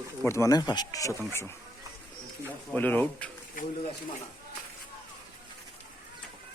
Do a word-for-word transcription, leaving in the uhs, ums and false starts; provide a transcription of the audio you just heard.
বর্তমানে পাঁচ শতাংশ। হইল রোড।